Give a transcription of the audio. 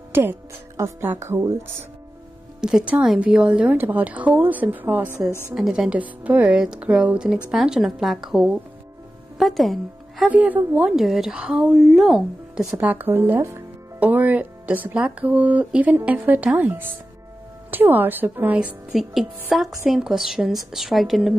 Death of black holes. With time, we all learned about holes and process and event of birth, growth and expansion of black hole. But then, have you ever wondered how long does a black hole live? Or does a black hole even ever dies? To our surprise, the exact same questions strike in the